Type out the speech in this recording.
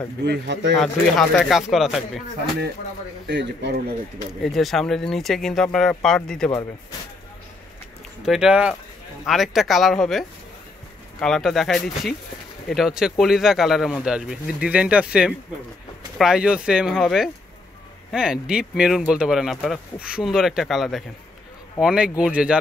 দুই হাতায় আর দুই হাতায় কাজ করা থাকবে। সামনে এই যে পাড়ও লাগাইতে পারবেন, এই যে সামনে নিচে কিন্তু আপনারা পাড় দিতে পারবেন। তো এটা আরেকটা কালার হবে, কালারটা দেখাই দিচ্ছি। এটা হচ্ছে কলিজা কালারের মধ্যে আসবে। ডিজাইনটা সেম, প্রাইসও সেম হবে। হ্যাঁ, ডিপ মেরুন বলতে পারেন আপনারা। খুব সুন্দর একটা কালার দেখেন, অনেক গর্জিয়াস। যারা